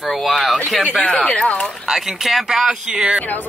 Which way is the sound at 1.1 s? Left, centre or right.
Left.